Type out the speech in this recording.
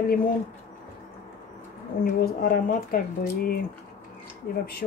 Лимон, у него аромат как бы и вообще.